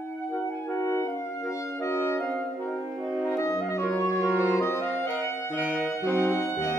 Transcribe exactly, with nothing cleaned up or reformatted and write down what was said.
(no speech)